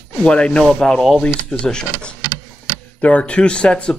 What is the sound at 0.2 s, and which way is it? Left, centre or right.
Speech, centre.